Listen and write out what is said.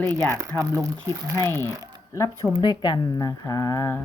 เลยอยากทำลงคลิปให้รับชมด้วยกันนะคะ